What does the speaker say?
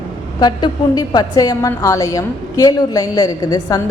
கட்டுப்பூண்டி பச்சையம்மன் ஆலயம் கேலூர் லைனில் இருக்குது.